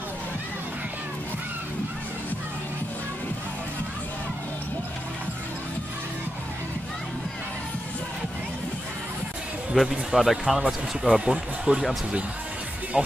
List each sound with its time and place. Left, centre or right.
10.1 s speech: centre
11.1 s speech: centre
12.9 s speech: centre